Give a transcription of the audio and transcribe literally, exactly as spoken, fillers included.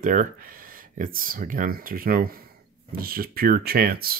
There. It's, again, there's no, it's just pure chance.